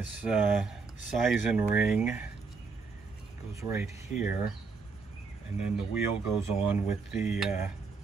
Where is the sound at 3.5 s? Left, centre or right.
Centre.